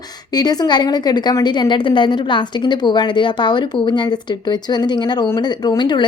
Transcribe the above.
വീഡിയോസും കാര്യങ്ങളൊക്കെ എടുക്കാൻ വേണ്ടിയിട്ട് എന്റെ അടുത്തുണ്ടായിരുന്നൊരു പ്ലാസ്റ്റിക്കിന്റെ പൂവാണിത്. അപ്പോൾ ആ ഒരു പൂവ് ഞാൻ ജസ്റ്റ് ഇട്ട് വെച്ചു. എന്നിട്ട് ഇങ്ങനെ റൂമിന്റെ ഉള്ളിൽ.